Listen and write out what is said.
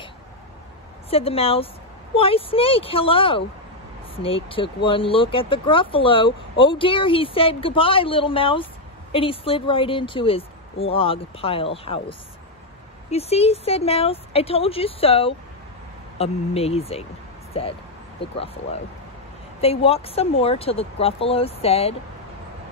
Said the mouse. Why, Snake, hello. Snake took one look at the Gruffalo. Oh dear, he said, goodbye, little mouse. And he slid right into his log pile house. You see, said Mouse, I told you so. Amazing, said the Gruffalo. They walked some more till the Gruffalo said,